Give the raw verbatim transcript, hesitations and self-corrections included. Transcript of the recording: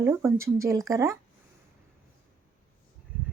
కొంచెం జీలకర్ర.